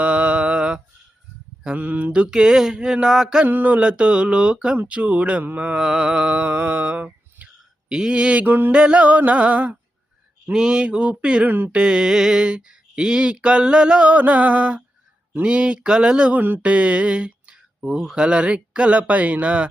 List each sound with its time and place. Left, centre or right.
0.0 s mantra: right
1.8 s a sound: right
2.3 s speech: centre
3.4 s a sound: right
3.8 s speech: right
7.9 s speech: centre
8.4 s a sound: right
8.7 s speech: centre
10.5 s speech: centre
11.4 s a sound: right
11.7 s speech: centre
14.1 s speech: right